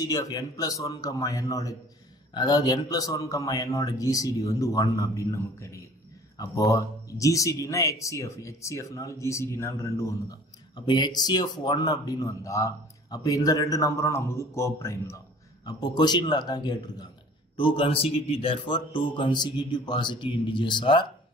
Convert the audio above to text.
Of n plus 1 comma என்னோட, அதாவது n plus 1 comma என்னோட ஜிசிடி வந்து 1 அப்படின்னு நமக்கு கிடைக்குது. அப்போது ஜிசிடினா ஹெச்சிஎஃப், ஹெச்சிஎஃப்னாலும் ஜிசிடினாலும் ரெண்டும் ஒன்று தான். அப்போ ஹெச்சிஎஃப் 1 அப்படின்னு வந்தால் அப்போ இந்த ரெண்டு நம்பரும் நமக்கு கோ ப்ரைம் தான். அப்போ கொஷினில் அதான் கேட்டிருக்காங்க, two consecutive, therefore two consecutive positive integers are.